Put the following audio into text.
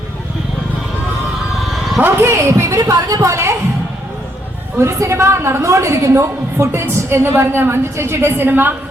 Okay, ഇപ്പൊ ഇവര് പറഞ്ഞ പോലെ ഒരു സിനിമ നടന്നുകൊണ്ടിരിക്കുന്നു, ഫുട്ടേജ് എന്ന് പറഞ്ഞ മഞ്ജു ചേച്ചിയുടെ സിനിമ.